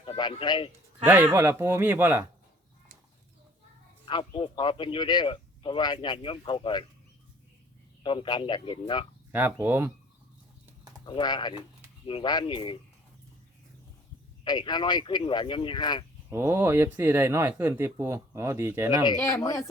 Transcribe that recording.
ฐบาลไทย ได้บ่ล่ะปูมีบ่ล่ะ เอาผู้ขอเพิ่นอยู่เด้อเพราะว่าญาติโยมเขาก็ต้องการอยากเล่นเนาะ ครับผม เพราะว่าอันมื้อวานนี่ได้ห้าน้อยขึ้นว่าโยมนี่ห้า โอ้ FC ได้น้อยขึ้นที่ปูอ๋อดีใจนำ แก้มือ